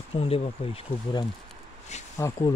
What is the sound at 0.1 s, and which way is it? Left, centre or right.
Speech, left.